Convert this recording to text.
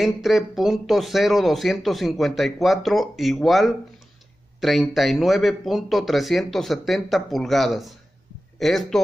Entre .0254 igual 39.370 pulgadas. Esto